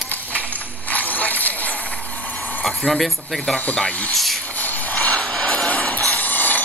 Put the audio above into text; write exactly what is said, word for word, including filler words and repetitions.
Ar fi mai bine să plec dracu de aici.